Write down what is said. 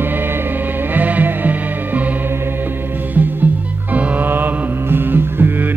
ค่ำคืน